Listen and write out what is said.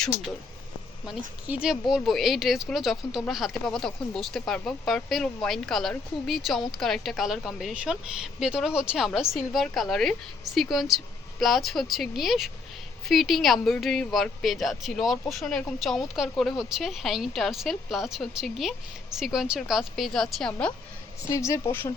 সুন্দর, মানে কি যে বলবো, এই ড্রেসগুলো যখন তোমরা হাতে পাবা তখন বুঝতে পারবো। Purple wine colour, খুবই চমৎকার একটা কালার কম্বিনেশন। ভেতরে হচ্ছে আমরা সিলভার কালারের সিকোয়েন্স প্লাস হচ্ছে গিয়ে fitting embroidery work পেয়ে যাচ্ছি। লোয়ার পোর্শন এরকম চমৎকার করে হচ্ছে hanging tassel plus হচ্ছে গিয়ে সিকোয়েন্সের কাজ পেয়ে যাচ্ছি আমরা। স্লিভসের পোর্শন।